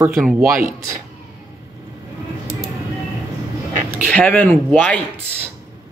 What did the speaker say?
Freaking White. Kevin White.